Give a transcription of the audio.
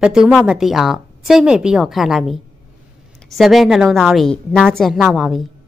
ဘသူမှမသိအောင်ကြိတ်မိတ်ပြီးတော့ခံလိုက်ပြီ။စပယ်နှလုံးသားတွေနာကျင်လှပါပြီ။